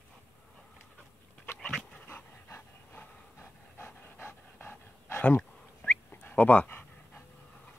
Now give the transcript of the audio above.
Ajmo. Opa.